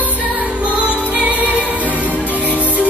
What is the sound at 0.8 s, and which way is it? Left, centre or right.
Music, right.